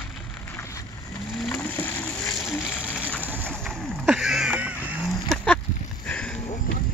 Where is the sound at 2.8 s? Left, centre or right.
Right.